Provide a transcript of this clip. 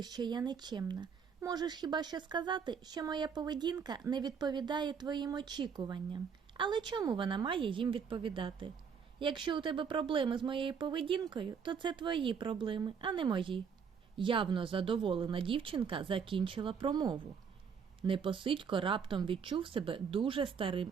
Що я нечемна. Можеш хіба що сказати, що моя поведінка не відповідає твоїм очікуванням. Але чому вона має їм відповідати? Якщо у тебе проблеми з моєю поведінкою, то це твої проблеми, а не мої. Явно задоволена дівчинка закінчила промову. Непосидько раптом відчув себе дуже старим.